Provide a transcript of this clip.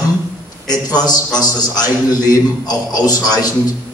Etwas, was das eigene Leben auch ausreichend